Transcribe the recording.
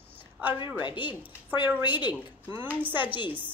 Are you ready for your reading, Saggies?